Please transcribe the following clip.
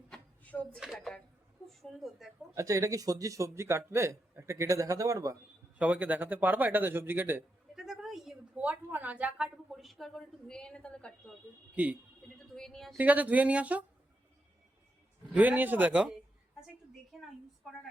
সবজি কাটার, খুব সুন্দর দেখো। আচ্ছা, এটা কি সবজি সবজি কাটবে? একটা কেটে দেখাতে পারবা? সবাইকে দেখাতে পারবা এটাতে সবজি কেটে? এটা দেখো না, ধোয়া টোয়া না, যা কাটবো পরিষ্কার করে একটু ধুয়ে এনে তাহলে কাটতে হবে। কি? এটা একটু ধুয়ে নিয়ে আসি। ঠিক আছে, ধুয়ে নিয়ে আসো, ধুয়ে নিয়ে এসে দেখো। আচ্ছা, একটু দেখে না ইউজ করার।